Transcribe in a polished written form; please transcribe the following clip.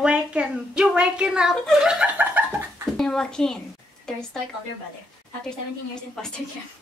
Waking. You waking up. And Joaquin, their stoic older brother, after 17 years in foster care.